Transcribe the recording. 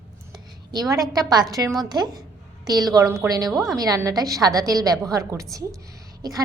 এবার একটা পাত্রের মধ্যে তেল গরম করে নেব। আমি রান্নাটায় সাদা তেল ব্যবহার করছি। এখানে।